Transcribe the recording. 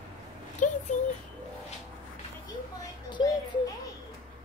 Casey! Casey!